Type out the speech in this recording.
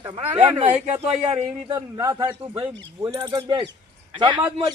તમારે એમ નહીં કેતો યાર, એવી રીતે ના થાય. તું ભાઈ બોલ્યા વગર બેસ. સમાજમાં.